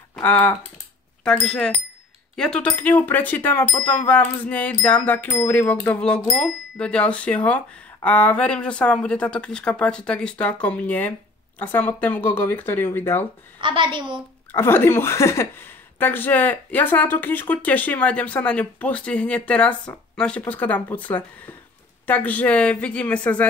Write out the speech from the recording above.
A takže ja túto knihu prečítam a potom vám z nej dám taký úryvok do vlogu, do ďalšieho. A verím, že sa vám bude táto knižka páčiť takisto ako mne a samotnému Gogovi, ktorý ju vydal. A Badimu. A Badimu. Takže ja sa na tú knižku teším a idem sa na ňu pustiť hneď teraz. No ešte poskladám pucle. Takže vidíme sa za.